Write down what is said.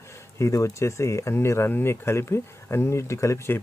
ఇది వచ్చేసి అన్ని కలిపి.